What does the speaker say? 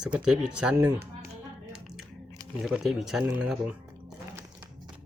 สกอตเทปอีกชั้นหนึ่ง มีสกอตเทปอีกชั้นหนึ่งนะครับผม